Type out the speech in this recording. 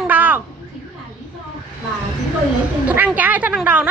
Đòn. Thích ăn cháo hay thích ăn đòn?